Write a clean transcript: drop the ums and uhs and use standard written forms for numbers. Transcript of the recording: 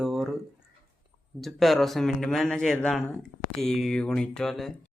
Door ഇത് പെറോ സിമെൻറ്റുമേ തന്നെ ചെയ്തതാണ്. TV unit പോലെ.